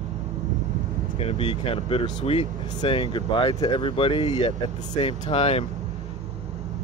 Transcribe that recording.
It's going to be kind of bittersweet saying goodbye to everybody, yet at the same time,